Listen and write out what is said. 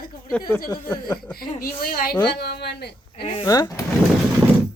அதுக்கு பிடிச்சத சொல்லுது அது. நீ போய் வாங்கிட்டு வாங்க மாமான்னு. ஆ?